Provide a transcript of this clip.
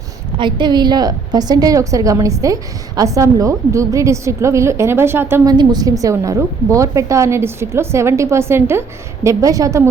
అయితే వీళ్ళ పర్సంటేజ్ ఒకసారి గమనిస్తే అస్సాంలో ధుబ్రి డిస్ట్రిక్ట్లో వీళ్ళు 80% మంది ముస్లిమ్సే ఉన్నారు. బోర్పెట్టా అనే డిస్ట్రిక్ట్లో 70%, 70%